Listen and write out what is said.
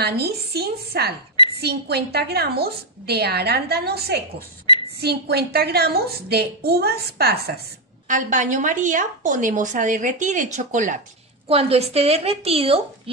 Maní sin sal, 50 gramos de arándanos secos, 50 gramos de uvas pasas. Al baño María ponemos a derretir el chocolate. Cuando esté derretido,